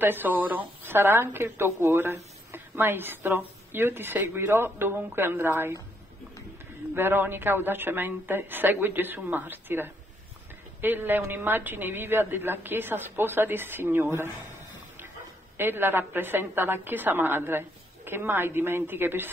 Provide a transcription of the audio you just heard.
Tesoro sarà anche il tuo cuore. Maestro, io ti seguirò dovunque andrai. Veronica audacemente segue Gesù martire. Ella è un'immagine viva della Chiesa sposa del Signore. Ella rappresenta la Chiesa madre, che mai dimentica i